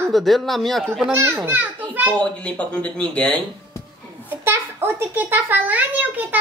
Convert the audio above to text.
Bunda dele, na minha culpa, na minha não. Não, tu vê. Porra de limpa a bunda de ninguém. Tá, o que tá falando e o que tá